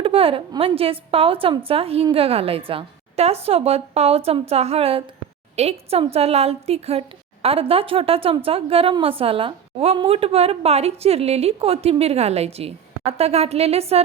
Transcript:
मूठभर म्हणजेच पाव चमचा हिंग घालायचा. त्याचसोबत पाव चमचा हळद, 1 चमचा लाल तिखट, अर्धा छोटा चमचा गरम मसाला व मूठभर बारीक चिरलेली कोथिंबीर घालायची. आता घातलेले सर्व.